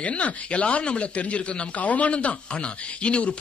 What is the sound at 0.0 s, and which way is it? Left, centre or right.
Speech, left.